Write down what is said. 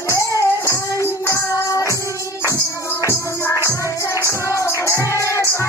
(no speech)